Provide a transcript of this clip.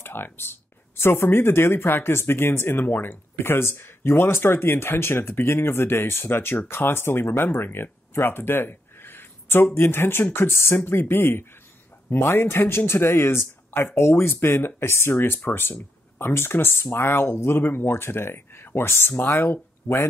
Times. So for me, the daily practice begins in the morning because you want to start the intention at the beginning of the day so that you're constantly remembering it throughout the day. So the intention could simply be, my intention today is I've always been a serious person. I'm just going to smile a little bit more today, or smile when